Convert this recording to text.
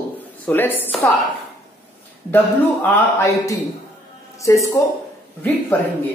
So let's start. WRIT से इसको writ पढ़ेंगे।